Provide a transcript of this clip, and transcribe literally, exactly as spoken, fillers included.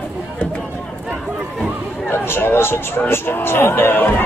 Gonzalez, it's first and ten now.